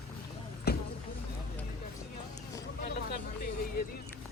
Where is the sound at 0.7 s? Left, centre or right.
Left.